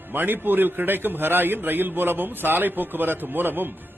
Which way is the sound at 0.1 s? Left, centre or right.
Right.